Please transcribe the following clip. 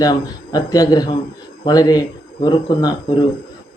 അത്യാഗ്രഹം വളരെ വെറുക്കുന്ന ഒരു.